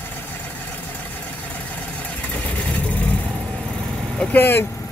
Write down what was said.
Okay.